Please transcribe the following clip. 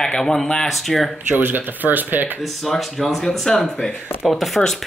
I won last year. Joey's got the first pick. This sucks. John's got the seventh pick. But with the first